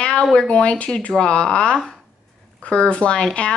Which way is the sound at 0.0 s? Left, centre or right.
Left.